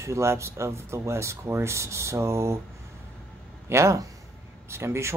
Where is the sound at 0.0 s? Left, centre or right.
Right.